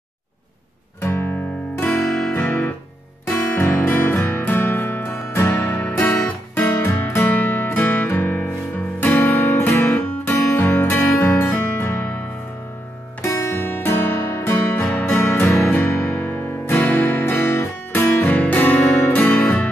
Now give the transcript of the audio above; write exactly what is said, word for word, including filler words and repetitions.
(no speech)